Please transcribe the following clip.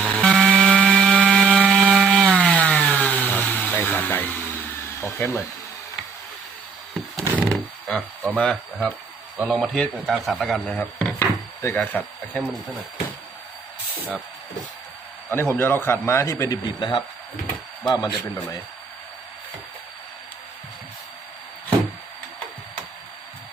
ครับแรงสะใจ ขอเข้มหน่อย อ่ะต่อมานะครับ เราลองมา test การขัดแล้วกันนะครับ test การขัดเอาแค่มันสักหน่อย ครับ ตอนนี้ผมจะลองขัดไม้ที่เป็นดิบๆนะครับ ว่ามันจะเป็นแบบไหน